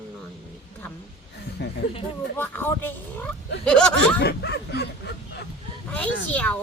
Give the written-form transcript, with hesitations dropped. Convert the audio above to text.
หน่อยกำกูบ่เอาเด้ ไอ้เสี่ยว